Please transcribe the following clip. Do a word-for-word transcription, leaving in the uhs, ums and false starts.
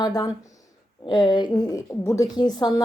E, buradaki insanlar.